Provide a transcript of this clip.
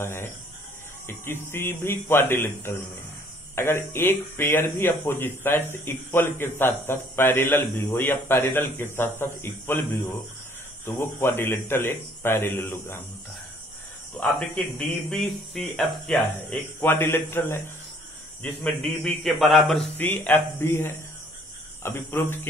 है कि किसी भी क्वाड्रिलेटरल में अगर एक पेयर भी opposite sides equal के साथ साथ पैरेलल भी हो या पैरेलल के साथ साथ इक्वल भी हो तो वो क्वाड्रिलेटरल एक पैरेललोग्राम होता है। तो आप देखिए DBCF क्या है, एक क्वाड्रिलेटरल है जिसमें DB के बराबर CF भी है, अभी प्रूफ।